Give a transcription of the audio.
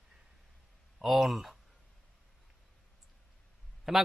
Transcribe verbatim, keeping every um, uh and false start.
On. Tämä.